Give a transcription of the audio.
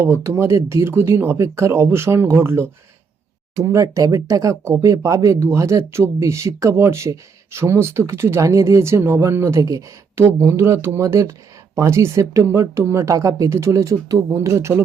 তোমাদের দীর্ঘদিন অপেক্ষার অবসান ঘটল। তোমরা ট্যাবের টাকা কবে পাবে 2024 শিক্ষাবর্ষে, সমস্ত কিছু জানিয়ে দিয়েছে নবান্ন থেকে। তো বন্ধুরা, তোমাদের 5ই সেপ্টেম্বর তোমরা টাকা পেতে চলেছো। তো বন্ধুরা, চলো।